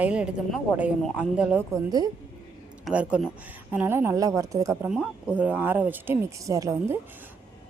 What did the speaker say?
கையில் எடுத்தோம்னா உடையணும், அந்த அளவுக்கு வந்து வறுக்கணும். அதனால் நல்லா வறுத்ததுக்கப்புறமா ஒரு ஆற வச்சுட்டு மிக்ஸி ஜாரில் வந்து.